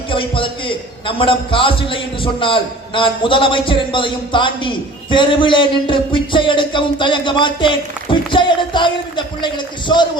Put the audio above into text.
வைப்பதற்கு நம்மிடம் காசு இல்லை என்று சொன்னால் நான் முதலமைச்சர் என்பதையும் தாண்டி தெருவிலே நின்று பிச்சை எடுக்கவும் தயங்க மாட்டேன். பிச்சை எடுத்தாலும் இந்த பிள்ளைகளுக்கு சோறு.